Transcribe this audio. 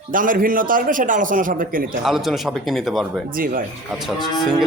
দামের ভিন্নতা আসবে, সেটা আলোচনা সাপেক্ষে নিতে হবে। আলোচনা সাপেক্ষে নিতে পারবে। জি ভাই। আচ্ছা আচ্ছা, সিঙ্গেল।